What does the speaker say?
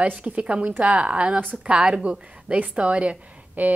Acho que fica muito a nosso cargo da história.